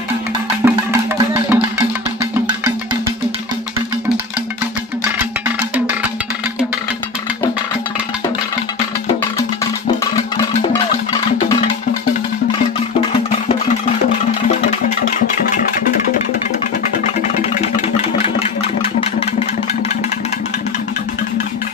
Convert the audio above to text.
(no speech)